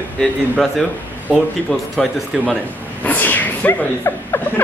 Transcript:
In Brazil, all people try to steal money. Super easy.